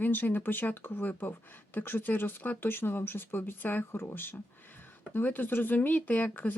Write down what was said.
Він ще й на початку випав, так що цей розклад точно вам щось пообіцяє хороше. Ну, ви тут зрозумієте, як.